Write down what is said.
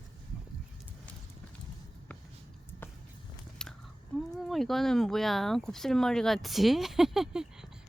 이거는 뭐야? 곱슬머리 같이?